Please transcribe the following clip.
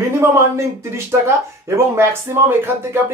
minimum earning 30 টাকা এবং maximum এখান থেকে আপনি